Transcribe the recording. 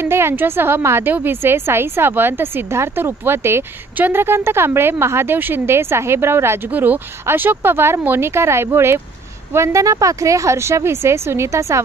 शिंदे यांच्यासह महादेव भिसे, साई सावंत, सिद्धार्थ रुपवते, चंद्रकांत कांबळे, महादेव शिंदे, साहेबराव राजगुरू, अशोक पवार, मोनिका रायभोळे, वंदना पाखरे, हर्षा भिसे, सुनीता सावंत.